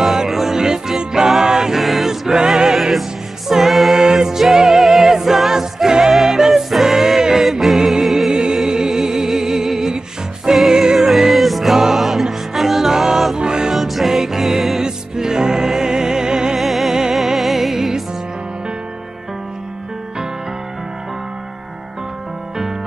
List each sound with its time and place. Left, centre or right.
0.0 s music: centre
0.6 s music: right
1.8 s choir: centre; by 2.7 s right
2.7 s music: centre
3.9 s music: right
8.3 s music: right
11.0 s music: centre
13.4 s music: right
13.7 s music: centre
14.8 s music: right
16.5 s music: centre